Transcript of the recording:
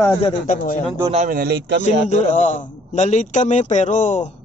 Brother, ito mo yan. Sinundo namin, na late kami. Sinundo, oo. Na-late kami pero.